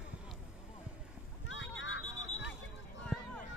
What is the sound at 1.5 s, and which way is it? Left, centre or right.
Vehicle, left.